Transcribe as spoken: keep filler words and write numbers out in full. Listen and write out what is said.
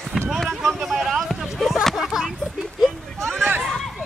So, dann kommt er mal raus, der Flo spielt links hinten.